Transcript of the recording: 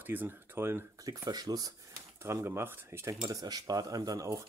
Diesen tollen Klickverschluss dran gemacht. Ich denke mal, das erspart einem dann auch